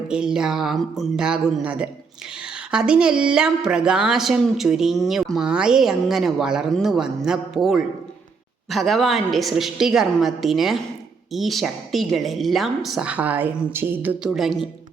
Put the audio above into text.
എല്ലാം ഉണ്ടാകുന്നത്. അതിനെല്ലാം പ്രകാശം ചൊരിഞ്ഞ് മായയങ്ങനെ വളർന്നു വന്നപ്പോൾ ഭഗവാന്റെ സൃഷ്ടികർമ്മത്തിന് ഈ ശക്തികളെല്ലാം സഹായം ചെയ്തു തുടങ്ങി.